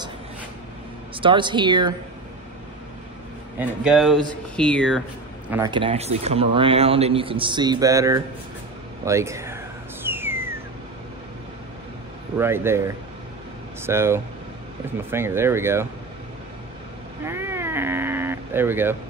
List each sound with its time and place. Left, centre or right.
1.1 s speech: centre
3.5 s speech: centre
5.5 s speech: centre
10.0 s a sound: centre
12.4 s speech: centre
17.2 s cat: centre